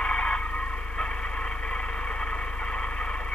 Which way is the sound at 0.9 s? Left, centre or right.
Left.